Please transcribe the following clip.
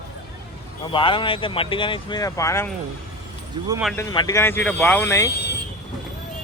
మా బాలం అయితే మట్టి గణేష్ మీద పానము జివ్వుమంటుంది. మట్టి గణేష్ ఇక్కడ బాగున్నాయి.